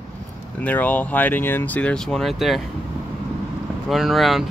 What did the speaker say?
And they're all hiding in. See, there's one right there, running around.